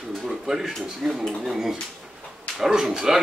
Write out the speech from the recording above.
Город Париж на Всемирном дне музыки. В хорошем зале.